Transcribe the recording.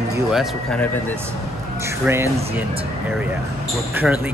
In the US, we're kind of in this transient area. We're currently